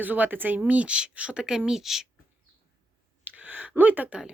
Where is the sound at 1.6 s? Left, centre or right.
Centre.